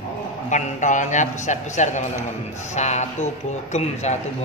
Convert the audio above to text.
Pentolnya besar-besar teman-teman. Satu bogem, satu.